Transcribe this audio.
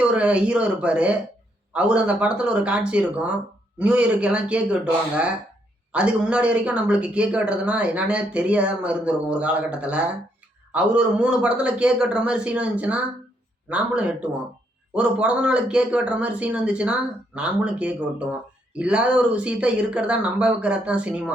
ஒரு ஹீரோ இருப்பார். அவர் அந்த படத்தில் ஒரு காட்சி இருக்கும். நியூ இயருக்கு எல்லாம் கேக் வெட்டுவாங்க. அதுக்கு முன்னாடி வரைக்கும் நம்மளுக்கு கேக் வெட்டுறதுனா என்னன்னே தெரியாமல் இருந்திருக்கும் ஒரு காலகட்டத்தில். அவர் ஒரு 3 படத்தில் கேக் வெட்டுற மாதிரி சீன் வந்துச்சுன்னா நாமளும் வெட்டுவோம். ஒரு பிறந்த நாளுக்கு கேக் வெட்டுற மாதிரி சீன் வந்துச்சுன்னா நாமளும் கேக் வெட்டுவோம். இல்லாத ஒரு விஷயத்த இருக்கிறதா நம்ப வைக்கிறது தான் சினிமா.